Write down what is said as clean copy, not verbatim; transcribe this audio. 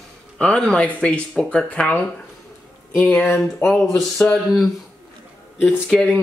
on my Facebook account, and all of a sudden it's getting